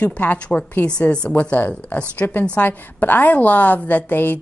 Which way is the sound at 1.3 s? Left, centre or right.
Left.